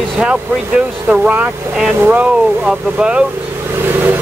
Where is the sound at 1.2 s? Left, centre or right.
Right.